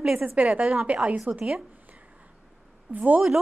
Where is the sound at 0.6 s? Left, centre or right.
Centre.